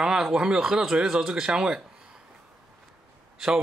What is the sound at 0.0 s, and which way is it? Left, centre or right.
Speech, centre.